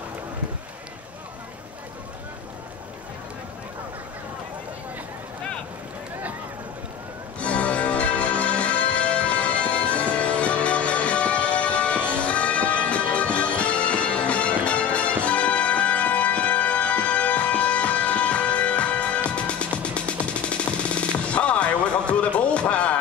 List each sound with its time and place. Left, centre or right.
7.3 s music: left